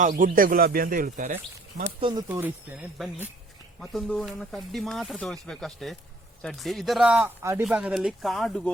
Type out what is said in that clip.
ಗುಡ್ಡೆ ಗುಲಾಬಿ ಅಂತ ಹೇಳುತ್ತಾರೆ. ಮತ್ತೊಂದು ತೋರಿಸ್ತೇನೆ ಬನ್ನಿ. ಮತ್ತೊಂದು ನನ್ನ ಚಡ್ಡಿ ಮಾತ್ರ ತೋರಿಸ್ಬೇಕಷ್ಟೇ. ಚಡ್ಡಿ ಇದರ ಅಡಿಭಾಗದಲ್ಲಿ ಕಾಡು.